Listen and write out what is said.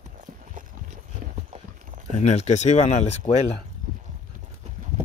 En el que se iban a la escuela.